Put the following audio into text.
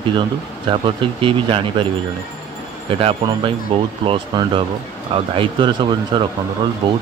ଦିଅନ୍ତୁ, ଯାହାଫଳରେ କି କେହି ବି ଜାଣିପାରିବେ ଜଣେ। ଏଇଟା ଆପଣଙ୍କ ପାଇଁ ବହୁତ ପ୍ଲସ୍ ପଏଣ୍ଟ ହେବ। ଆଉ ଦାୟିତ୍ୱରେ ସବୁ ଜିନିଷ ରଖନ୍ତୁ, ନହେଲେ ବହୁତ।